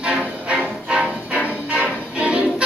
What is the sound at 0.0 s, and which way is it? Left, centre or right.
Music, right.